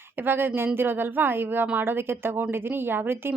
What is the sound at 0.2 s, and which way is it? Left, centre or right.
A woman's voice, right.